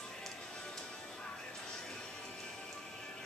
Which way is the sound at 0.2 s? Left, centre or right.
Centre.